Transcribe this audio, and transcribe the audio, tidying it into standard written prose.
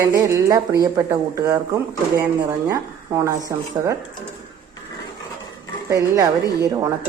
എന്റെ എല്ലാ പ്രിയപ്പെട്ട കൂട്ടുകാർക്കും ഹൃദയം നിറഞ്ഞ ഓണാശംസകൾ. അപ്പോൾ എല്ലാവരും ഈ ഒരു ഓണത്തിന്